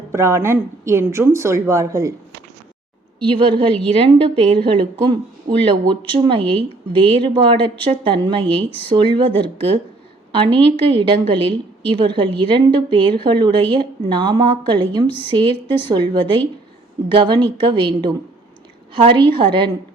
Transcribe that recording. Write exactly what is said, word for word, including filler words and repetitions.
பிராணன் என்றும் சொல்வார்கள். இவர்கள் இரண்டு பேர்களுக்கும் உள்ள ஒற்றுமையை, வேறுபாடற்ற தன்மையை சொல்வதற்கு அநேக இடங்களில் இவர்கள் இரண்டு பேர்களுடைய நாமாக்களையும் சேர்த்து சொல்வதை கவனிக்க வேண்டும். ஹரிஹரன்.